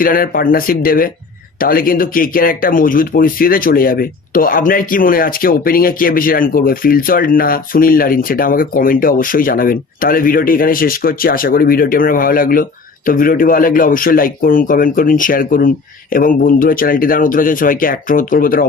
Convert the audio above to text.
রানের পার্টনারশিপ দেবে, তাহলে কিন্তু কেকেআর একটা মজবুত পরিস্থিতিতে চলে যাবে। তো আপনার কি মনে হয় আজকে ওপেনিংয়ে কে বেশি রান করবে, ফিল সল্ট না সুনীল নারিন? সেটা আমাকে কমেন্টে অবশ্যই জানাবেন। তাহলে ভিডিওটি এখানে শেষ করছি। আশা করি ভিডিওটি আপনার ভালো লাগলো। তো ভিডিওটি ভালো লাগলে অবশ্যই লাইক করুন, কমেন্ট করুন, শেয়ার করুন এবং বন্ধুরা চ্যানেলটি যারা নতুন আছেন সবাইকে এক অনুরোধ করবো তারা।